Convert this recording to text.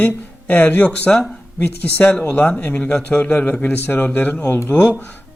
Eğer yoksa bitkisel olan emülgatörler ve gliserollerin olduğu.